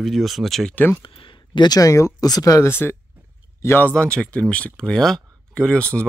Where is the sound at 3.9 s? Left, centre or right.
Centre.